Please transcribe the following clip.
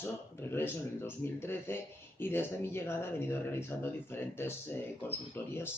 Regreso en el 2013 y desde mi llegada he venido realizando diferentes consultorías.